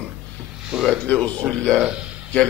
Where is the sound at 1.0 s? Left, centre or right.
Left.